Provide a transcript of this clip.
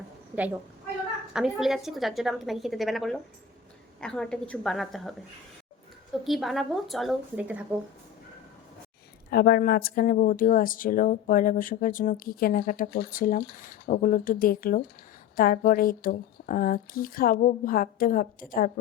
যাই হোক, আমি ফুলে যাচ্ছি, তো যার জন্য আমাকে ম্যাগি খেতে দেবে না বললো। এখন একটা কিছু বানাতে হবে, তো কি বানাবো চলো দেখতে থাকো। আবার মাঝখানে বৌদিও আসছিল, পয়লা বৈশাখের জন্য কি কেনাকাটা করছিলাম ওগুলো একটু দেখলো। তারপরেই তো কি খাবো ভাবতে ভাবতে তারপর।